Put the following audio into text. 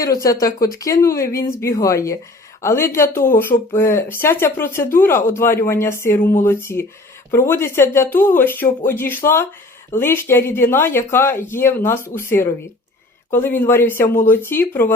Оце так от кинули, він збігає. Але для того, щоб вся ця процедура одварювання сиру в молоці проводиться для того, щоб одійшла лишня рідина, яка є в нас у сирові. Коли він варився в молоці,